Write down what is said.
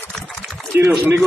Κύριος Νίκος.